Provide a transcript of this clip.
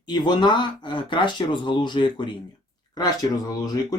І вона краще розгалужує коріння. Краще розгалужує коріння.